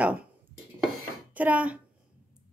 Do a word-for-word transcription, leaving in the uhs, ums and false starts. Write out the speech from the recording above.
So, ta-da!